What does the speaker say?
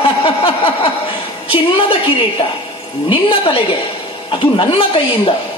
ಚಿನ್ನದ ಕಿರೀಟ ನಿನ್ನ ತಲೆಗೆ, ಅದು ನನ್ನ ಕೈಯಿಂದ.